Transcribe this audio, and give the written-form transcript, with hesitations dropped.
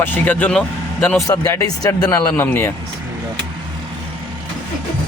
শিখার জন্য। দেন ওস্তাদ, গাড়িটা স্টার্ট দেন আল্লাহর নাম নিয়ে।